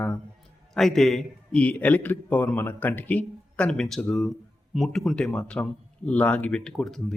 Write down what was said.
అయితే ఈ electric power మన కంటికి కనిపించదు, ముట్టుకుంటే మాత్రం లాగిపెట్టి కొడుతుంది.